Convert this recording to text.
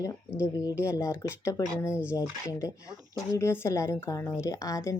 എന്റെ വീഡിയോ എല്ലാവർക്കും ഇഷ്ടപ്പെടുമെന്ന് വിചാരിക്കുന്നുണ്ട്. അപ്പോൾ വീഡിയോസ് എല്ലാവരും കാണുന്നവർ ആദ്യം.